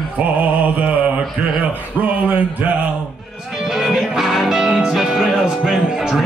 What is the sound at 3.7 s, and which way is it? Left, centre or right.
Music, centre.